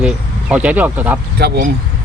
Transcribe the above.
เข้าใจด้วยครับ ครับผม